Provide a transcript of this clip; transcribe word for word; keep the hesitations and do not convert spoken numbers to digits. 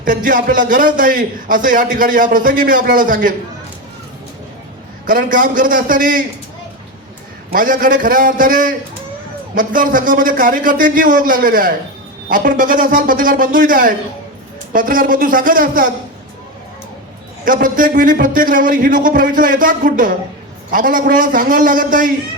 त्यांची आपल्याला गरज नाही, असं या ठिकाणी या प्रसंगी मी आपल्याला सांगेन. कारण काम करत असताना माझ्याकडे खऱ्या अर्थाने मतदारसंघामध्ये कार्यकर्त्यांची ओळख लागलेली आहे. आपण बघत असाल, पत्रकार बंधू इथे आहेत, पत्रकार बंधू सांगत असतात का प्रत्येक वेळी, प्रत्येक रविवारी ही लोक प्रवेशाला येतात कुठं, आम्हाला कुणाला सांगायला लागत नाही.